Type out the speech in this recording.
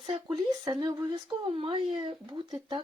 Ця куліса не обов'язково має бути так.